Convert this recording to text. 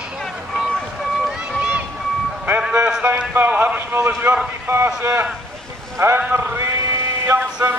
Met Stijn Paul Harry Smulders, Jordi Fase, Henry Jansen.